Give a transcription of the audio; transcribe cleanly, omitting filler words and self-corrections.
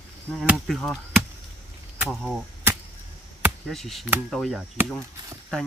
Nej leej twg ho haus thiab siv siv ntau yam tsis zoo. Tag.